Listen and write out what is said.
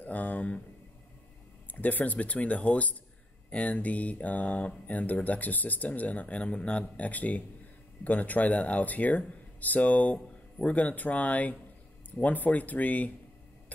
Difference between the host and the Reduxio systems, and I'm not actually going to try that out here. So we're going to try 143.